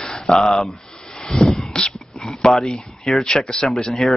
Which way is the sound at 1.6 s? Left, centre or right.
Centre.